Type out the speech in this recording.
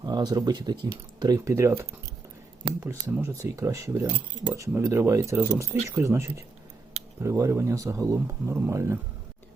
А зробити такі три підряд імпульси, може, це і кращий варіант. Бачимо, відривається разом з стрічкою, значить, приварювання загалом нормальне.